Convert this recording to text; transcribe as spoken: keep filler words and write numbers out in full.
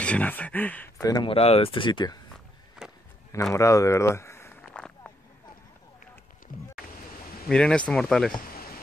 Impresionante. Estoy enamorado de este sitio. Enamorado de verdad. Miren esto, mortales.